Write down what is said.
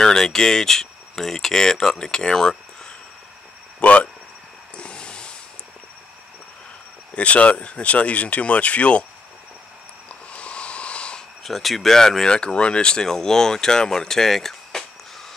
In that gauge, no, you can't, not in the camera, but it's not using too much fuel. It's not too bad. I mean, I could run this thing a long time on a tank.